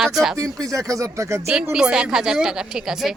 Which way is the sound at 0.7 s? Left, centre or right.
Right.